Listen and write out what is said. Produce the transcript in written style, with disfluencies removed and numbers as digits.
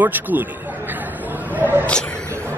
George Clooney.